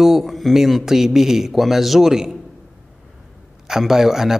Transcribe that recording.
Min tibihi, kwa mazuri ambayo.